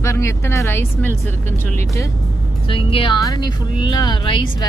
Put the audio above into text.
பாருங்க எத்தனை rice mills இருக்குன்னு சொல்லிட்டு. ஸோ இங்கே ஆரணி ஃபுல்லாக ரைஸ்.